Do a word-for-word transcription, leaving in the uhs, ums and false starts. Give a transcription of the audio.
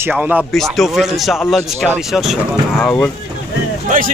يعاون ربي التوفيق ان شاء الله نتكاري ان شاء الله. عاون.